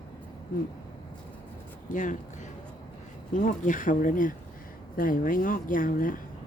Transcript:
ยาก งอกยาวแล้วเนี่ย ใส่ไว้งอกยาวแล้ว